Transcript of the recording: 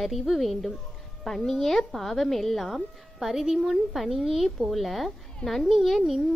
அறிவு வேண்டும். பண்ணிய பாவமெல்லாம் பரிதிமுன் பனியே போல நண்ணிய நின்.